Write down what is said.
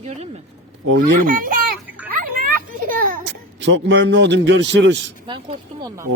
Gördün mü? Oynayalım mı? Çok memnun oldum. Görüşürüz. Ben korktum ondan.